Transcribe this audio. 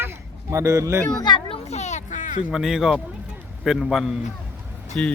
มาเดินเล่น อยู่กับลุงแขกค่ะ ซึ่งวันนี้ก็เป็นวัน ที่